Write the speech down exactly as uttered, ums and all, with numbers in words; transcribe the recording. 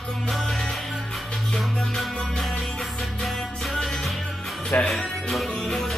O sea, el- lo-